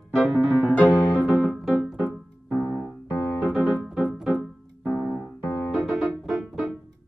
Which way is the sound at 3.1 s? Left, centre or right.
Left.